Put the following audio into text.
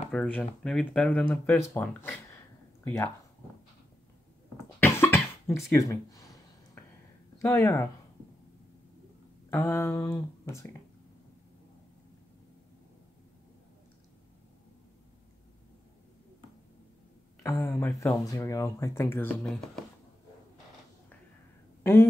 Version. Maybe it's better than the first one. Yeah. Excuse me. So yeah. Let's see. My films, here we go. I think this is me.